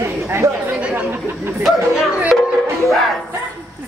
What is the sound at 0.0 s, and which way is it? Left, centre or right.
Chatter, right.